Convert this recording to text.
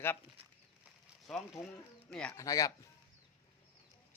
ครับ สองถุงเนี่ยนะครับ